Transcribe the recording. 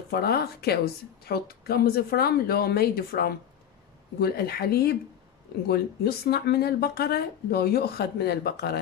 فراغ cows، تحط comes from لو made from؟ نقول الحليب، نقول يصنع من البقرة لو يؤخذ من البقرة.